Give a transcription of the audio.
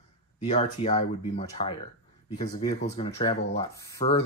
the RTI would be much higher because the vehicle is going to travel a lot further.